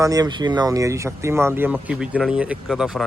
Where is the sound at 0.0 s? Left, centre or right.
Centre.